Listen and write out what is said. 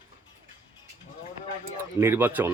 নির্বাচন।